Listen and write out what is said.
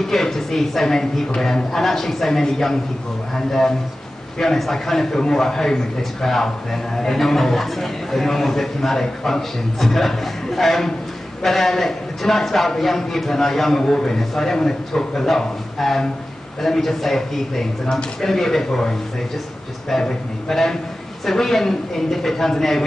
Good to see so many people here, and actually so many young people. And to be honest, I kind of feel more at home with this crowd than the normal diplomatic functions. But look, tonight's about the young people and our young award winners, so I don't want to talk for long. But let me just say a few things, and it's going to be a bit boring, so just bear with me. But so we in DFID Tanzania,